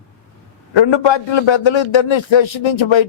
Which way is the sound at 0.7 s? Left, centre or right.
Left.